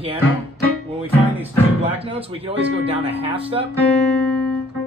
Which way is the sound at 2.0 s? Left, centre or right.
Centre.